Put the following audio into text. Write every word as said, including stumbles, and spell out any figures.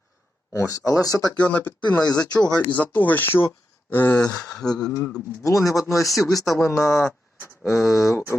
Ось. Але все-таки вона підклинила із-за чого? Із-за того, що е, було не в одній осі виставлена е,